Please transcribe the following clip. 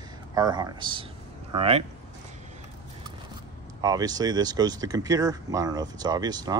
R harness. All right. Obviously, this goes to the computer. I don't know if it's obvious or not.